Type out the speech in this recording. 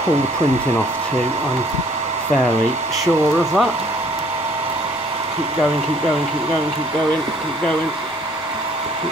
Pull the printing off too, I'm fairly sure of that. Keep going, keep going, keep going, keep going, keep going. Keep